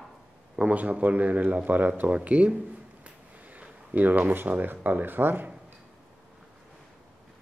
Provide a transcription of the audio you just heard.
Vamos a poner el aparato aquí y nos vamos a alejar.